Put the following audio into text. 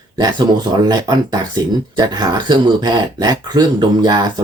และสโมสรไลออนตากสินจัดหาเครื่องมือแพทย์และเครื่องดมยาส